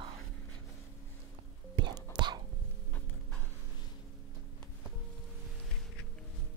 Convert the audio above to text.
变态。